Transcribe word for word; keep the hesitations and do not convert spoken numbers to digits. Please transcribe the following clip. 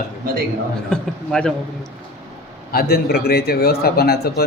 मध्ये माझ्या मोबाईल. अध्ययन प्रक्रियेच्या व्यवस्थापनाचं पण.